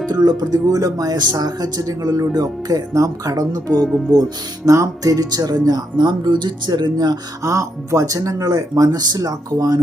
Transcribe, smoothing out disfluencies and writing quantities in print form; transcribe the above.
ത്തിലുള്ള പ്രതികൂലമായ സാഹചര്യങ്ങളിലൂടെയൊക്കെ നാം കടന്നു പോകുമ്പോൾ നാം തിരിച്ചറിഞ്ഞ, നാം രുചിച്ചറിഞ്ഞ ആ വചനങ്ങളെ മനസ്സിലാക്കുവാനും.